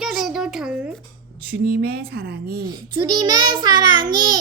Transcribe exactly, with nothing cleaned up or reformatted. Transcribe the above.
절에도 당 주님의 사랑이 주님의 사랑이.